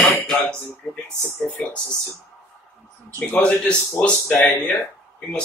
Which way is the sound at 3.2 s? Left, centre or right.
Left.